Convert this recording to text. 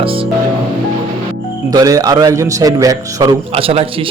দলে আরও একজন সাইড ব্যাক স্বরূপ আশা রাখছি।